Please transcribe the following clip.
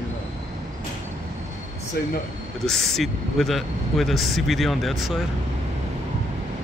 Say nothing. With the CBD on that side.